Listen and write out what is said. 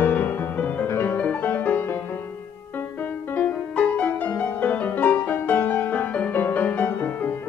(no speech)